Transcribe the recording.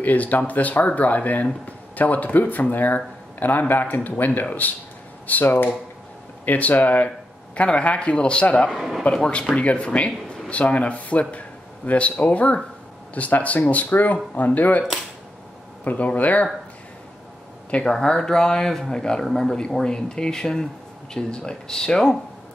Is dump this hard drive in, tell it to boot from there, and I'm back into Windows. So it's a kind of a hacky little setup, but it works pretty good for me. So I'm gonna flip this over, just that single screw, undo it, put it over there. Take our hard drive, I gotta remember the orientation, which is like so.